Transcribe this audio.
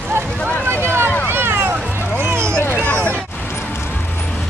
Oh my God!